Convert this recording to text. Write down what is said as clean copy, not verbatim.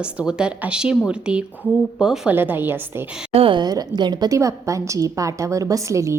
असतो, तर अशी मूर्ती खूप फलदायी असते. तर गणपती बाप्पांची पाटावर बसलेली.